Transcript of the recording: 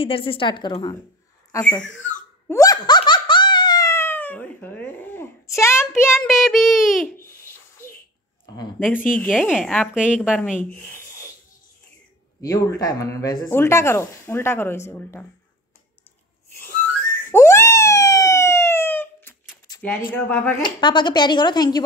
इधर से स्टार्ट करो। हाँ आप करो। Champion baby. देख सीख गया ये आपका एक बार में ही। ये उल्टा है मनन, वैसे उल्टा करो, उल्टा करो इसे, उल्टा। प्यारी करो पापा के, पापा के प्यारी करो। Thank you.